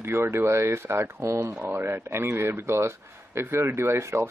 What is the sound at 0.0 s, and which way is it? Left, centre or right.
A man's voice, right.